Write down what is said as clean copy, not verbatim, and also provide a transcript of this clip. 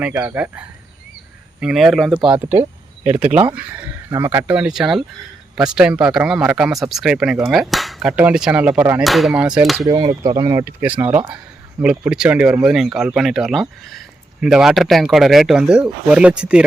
விற்பனைக்காக நீங்கள் நேரில் வந்து பார்த்துட்டு எடுத்துக்கலாம். நம்ம கட்டவண்டி channel first time பார்க்குறவங்க மறக்காமல் சப்ஸ்கிரைப் பண்ணிக்கோங்க. கட்டவண்டி சேனலில் போடுற அனைத்து விதமான சேல்ஸ் வீடியோ உங்களுக்கு தொடர்ந்து நோட்டிஃபிகேஷன் வரும். உங்களுக்கு பிடிச்ச வண்டி வரும்போது நீங்கள் கால் பண்ணிட்டு வரலாம். இந்த வாட்டர் டேங்கோட ரேட் வந்து 1,20,000.